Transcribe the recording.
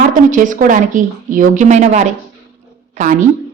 కుమార్తెను చేసుకోవడానికి యోగ్యమైన వారే. కానీ